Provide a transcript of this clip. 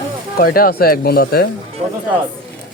কয়টা আছে এক বোন্দাতে?